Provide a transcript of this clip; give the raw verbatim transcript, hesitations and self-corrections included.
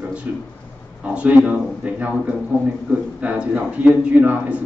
格式。好，所以呢，我们等一下会跟后面各大家介绍 P N G 啦、S。